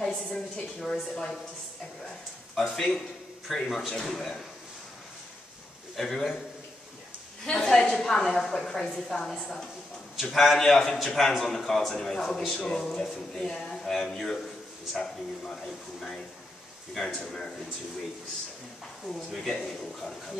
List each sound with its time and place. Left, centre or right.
0.0 s a woman's voice: centre
2.5 s a man's voice: centre
5.9 s a man's voice: centre
7.4 s a man's voice: centre
12.6 s a man's voice: centre
19.0 s a man's voice: centre